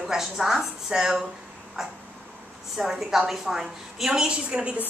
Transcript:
Questions asked, so I think that'll be fine. The only issue is going to be the